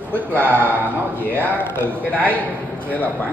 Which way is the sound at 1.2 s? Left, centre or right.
Left.